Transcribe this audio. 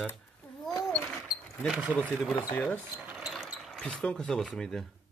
Ne kasabasıydı burası Yağız? Piston kasabası mıydı?